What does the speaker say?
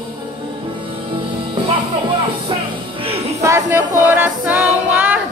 Faz meu coração. Faz meu coração arder.